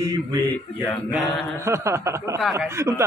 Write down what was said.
Wei ïa nga. Kumta kan? Kumta.